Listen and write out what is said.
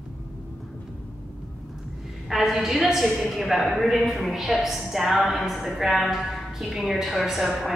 As you do this, you're thinking about rooting from your hips down into the ground, keeping your torso pointed.